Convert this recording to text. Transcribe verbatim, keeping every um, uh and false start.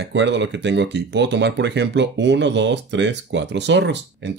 De acuerdo a lo que tengo aquí. Puedo tomar, por ejemplo, uno, dos, tres, cuatro zorros.